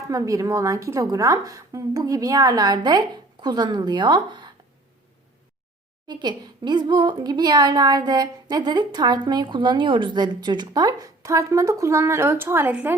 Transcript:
Tartma birimi olan kilogram bu gibi yerlerde kullanılıyor. Peki biz bu gibi yerlerde ne dedik? Tartmayı kullanıyoruz dedik çocuklar. Tartmada kullanılan ölçü aletleri.